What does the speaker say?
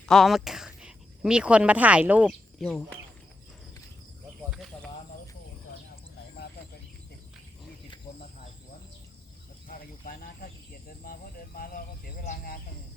อ๋อมีคนมาถ่ายรูปอยู่ แล้วก่อนเทศบาลมารถตู้ก่อนเอาคนไหนมาต้องเป็น10 20คนมาถ่ายสวน ถ้าก็อยู่ไปนะถ้าขี้เกียจเดินมาเพราะเดินมาเราก็เสียเวลางานตั้ง